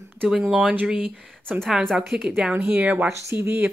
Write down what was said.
Doing laundry. Sometimes I'll kick it down here, watch TV.